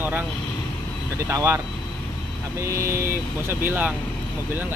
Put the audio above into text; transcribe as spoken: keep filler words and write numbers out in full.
Orang udah ditawar, tapi bosnya bilang mobilnya nggak.